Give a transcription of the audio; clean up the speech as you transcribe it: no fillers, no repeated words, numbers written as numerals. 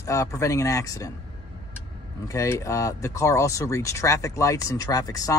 preventing an accident. Okay, the car also reads traffic lights and traffic signs.